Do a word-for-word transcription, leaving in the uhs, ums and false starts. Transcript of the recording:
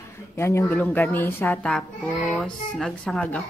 Yan yung longganisa. Tapos, nagsangag ako.